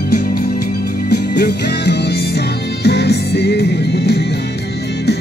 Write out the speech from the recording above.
Eu quero só você. Muito obrigado.